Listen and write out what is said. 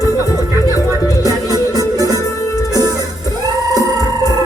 ก็พูดจักเนี่ยว่าดีอะนี่